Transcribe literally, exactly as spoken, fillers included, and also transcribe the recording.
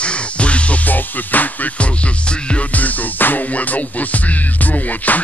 Raise up off the dick because you see a nigga glowing overseas, blowing trees.